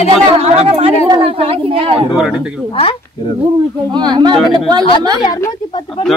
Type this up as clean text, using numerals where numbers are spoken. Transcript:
210.